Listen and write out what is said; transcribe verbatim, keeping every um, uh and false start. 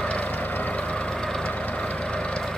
(no speech)